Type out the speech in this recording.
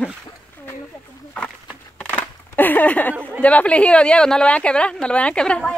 Ya va afligido, Diego, no lo van a quebrar, no lo van a quebrar.